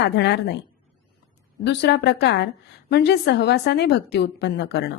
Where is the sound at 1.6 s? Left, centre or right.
Left.